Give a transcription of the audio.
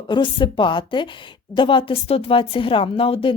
Розсипати, давати 120 грам на 1.